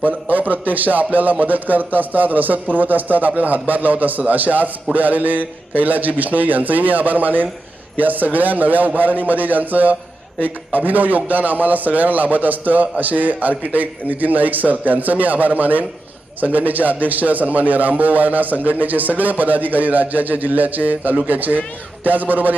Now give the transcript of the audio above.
पण अप्रत्यक्ष आपल्याला मदत करत असतात, रसद पुरवत असतात, आपल्याला हातभार लावत असतात. असे आज पुढे आलेले कैलासजी बिश्नोई यांचंही मी आभार मानेन. या सगळ्या नव्या उभारणीमध्ये ज्यांचं एक अभिनव योगदान आम्हाला सगळ्यांना लाभत असतं, असे आर्किटेक्ट नितीन नाईक सर, त्यांचं मी आभार मानेन. संघटनेचे अध्यक्ष सन्माननीय रामभाऊ वारणा, संघटनेचे सगळे पदाधिकारी, राज्याचे, जिल्ह्याचे, तालुक्याचे, त्याचबरोबर.